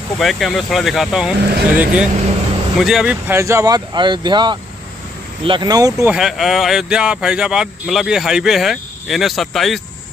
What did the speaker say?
आपको back camera थोड़ा दिखाता हूँ। ये देखिए, मुझे अभी फैज़ाबाद अयोध्या, लखनऊ टू अयोध्या फैज़ाबाद, मतलब ये हाईवे है NH 27।